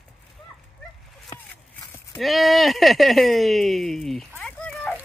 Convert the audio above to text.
Yay!